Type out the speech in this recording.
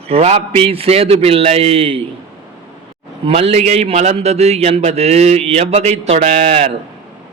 ரா.பி. சேதுபிள்ளை. மல்லிகை மலர்ந்தது என்பது எவ்வகைத் தொடர்?